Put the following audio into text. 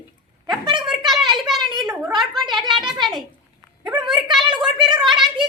ఎప్పటికి మురికాలు వెళ్ళిపోయినాయి నీళ్ళు, రోడ్ పాయింట్ ఎటు ఎటు అయిపోయినాయి. ఇప్పుడు మురికాలు కూడిపోయి రోడ్ అంతా.